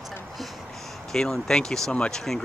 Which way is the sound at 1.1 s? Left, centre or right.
Centre.